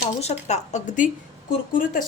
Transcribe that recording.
पाहू शकता, अगदी कुरकुरीत.